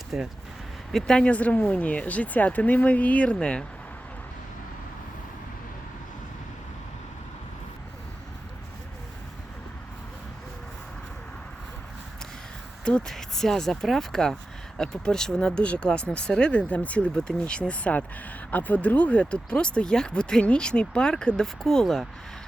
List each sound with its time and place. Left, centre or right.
0.1 s speech: centre
0.9 s speech: centre
3.3 s speech: centre
12.8 s speech: centre